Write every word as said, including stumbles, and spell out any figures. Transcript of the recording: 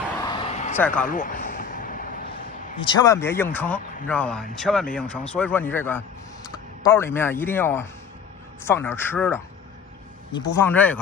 再赶路，你千万别硬撑，你知道吧？你千万别硬撑。所以说，你这个包里面一定要放点吃的，你不放这个。